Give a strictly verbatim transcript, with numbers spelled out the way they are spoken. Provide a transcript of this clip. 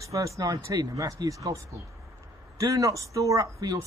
Verse nineteen of Matthew's Gospel. Do not store up for